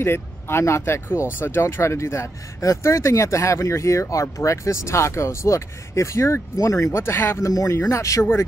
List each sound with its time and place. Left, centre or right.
0.0 s speech: left